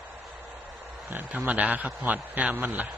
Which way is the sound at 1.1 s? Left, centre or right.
Right.